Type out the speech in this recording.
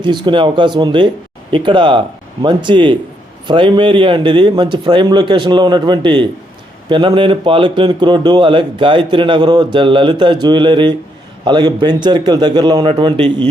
తీసుకునే అవకాశం ఉంది. ఇక్కడ మంచి ప్రైమ్ ఏరియా అండి. ఇది మంచి ప్రైమ్ లొకేషన్లో ఉన్నటువంటి పిన్నమనేని పాలిక్లినిక్ రోడ్డు, అలాగే గాయత్రి నగరు, లలిత జ్యువెలరీ, అలాగే బెంజ్ సర్కిల్ దగ్గరలో ఉన్నటువంటి ఈ